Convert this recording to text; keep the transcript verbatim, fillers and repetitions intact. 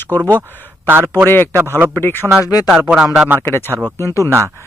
করব, তারপরে একটা ভালো প্রেডিকশন আসবে, তারপর আমরা মার্কেটে ছাড়বো। কিন্তু না।